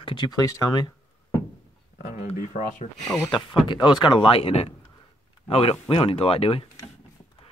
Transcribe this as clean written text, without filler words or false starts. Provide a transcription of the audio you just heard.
Could you please tell me? I don't know, defroster. Oh, what the fuck? Oh, it's got a light in it. Oh, we don't need the light, do we?